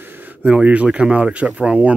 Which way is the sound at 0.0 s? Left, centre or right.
Right.